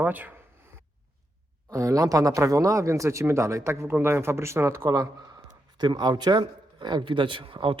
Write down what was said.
Lampa naprawiona, więc lecimy dalej. Tak wyglądają fabryczne nadkola w tym aucie. Jak widać, auto